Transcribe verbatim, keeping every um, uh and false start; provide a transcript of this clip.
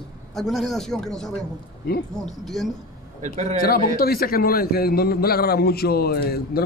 Alguna relación que no sabemos. ¿Mm? No, no entiendo. El P R M. Senador, ¿por qué usted dice que no le, que no, no le agrada mucho, eh, no le